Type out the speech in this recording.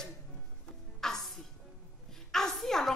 Assis. Assis à.